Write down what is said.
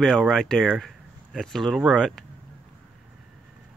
Right there. That's the little runt.